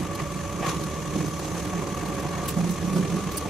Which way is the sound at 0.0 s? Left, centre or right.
Centre.